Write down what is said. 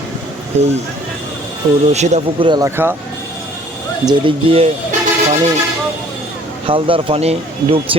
এই রশিদাপুকুর এলাকা, যেদিক দিয়ে পানি, হালদার পানি ঢুকছে।